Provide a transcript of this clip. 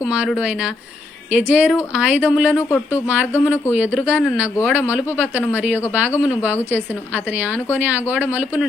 కుమారుడు అయిన యెజెరు ఆయుధములను కొట్టు మార్గమునకు ఎదురుగానున్న గోడ మలుపు పక్కన మరి ఒక భాగమును బాగుచేసెను. అతని ఆనుకొని ఆ గోడ మలుపు.